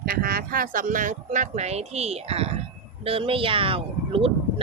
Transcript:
นะคะ ถ้าสำนักไหนที่ เดินไม่ยาวหลุด